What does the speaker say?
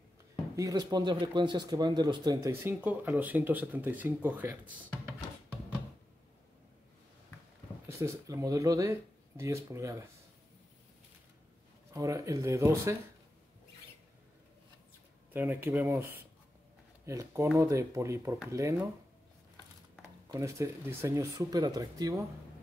Y responde a frecuencias que van de los 35 a los 175 Hz. Este es el modelo de 10 pulgadas. Ahora el de 12. También aquí vemos el cono de polipropileno con este diseño súper atractivo.